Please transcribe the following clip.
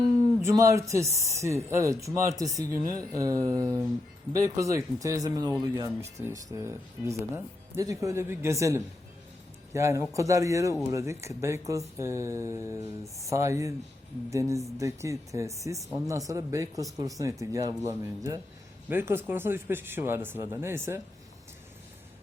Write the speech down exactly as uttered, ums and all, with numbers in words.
Cumartesi, evet, cumartesi günü e, Beykoz'a gittim. Teyzemin oğlu gelmişti işte Rize'den. Dedik öyle bir gezelim. Yani o kadar yere uğradık. Beykoz e, sahil denizdeki tesis. Ondan sonra Beykoz Korusu'na gittik yer bulamayınca. Beykoz Korusu'nda üç beş kişi vardı sırada. Neyse.